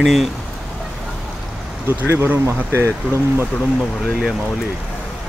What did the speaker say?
आणि दुथडी भरून वाहते, तुडुंब तुडुंब भरलेली आहे माऊली.